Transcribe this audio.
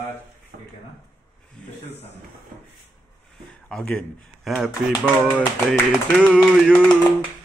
Again, happy birthday to you.